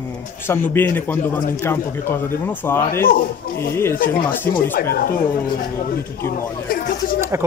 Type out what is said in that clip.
Sanno bene quando vanno in campo che cosa devono fare e c'è il massimo rispetto di tutti i ruoli. Ecco.